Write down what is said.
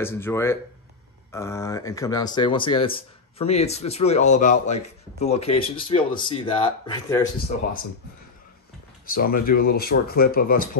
Enjoy it and come down and stay. Once again, for me, it's really all about like the location, just to be able to see that right there is just so awesome. So I'm gonna do a little short clip of us pulling.